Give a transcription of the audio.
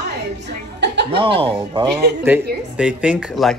No, bro. They think like.